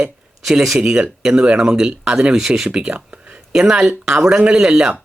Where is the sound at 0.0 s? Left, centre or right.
Centre.